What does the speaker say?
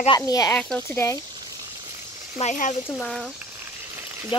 I got me an afro today. Might have it tomorrow.